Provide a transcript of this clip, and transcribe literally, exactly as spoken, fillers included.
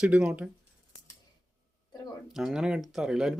ഇട്ട് നോട്ടെ. ഇത്ര കോൺ- അങ്ങനെ കണ്ടിട്ട് അറിയില്ല.